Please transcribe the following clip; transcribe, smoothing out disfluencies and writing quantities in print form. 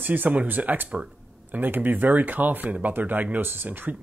See someone who's an expert, and they can be very confident about their diagnosis and treatment.